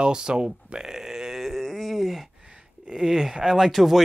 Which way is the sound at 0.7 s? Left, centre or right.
Centre.